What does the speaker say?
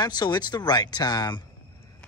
So it's the right time.